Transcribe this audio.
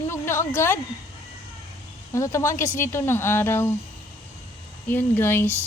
Sunog na agad. Matatamaan kasi dito ng araw. Ayan guys.